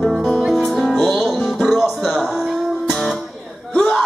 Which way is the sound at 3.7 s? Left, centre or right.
Centre.